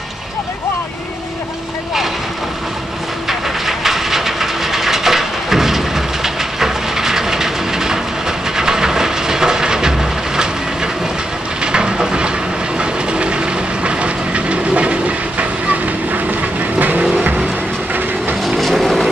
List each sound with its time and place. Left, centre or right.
3.3 s train: centre
11.6 s a sound: centre
12.7 s train: right
18.4 s vehicle: centre